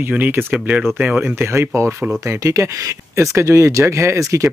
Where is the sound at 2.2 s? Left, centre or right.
Right.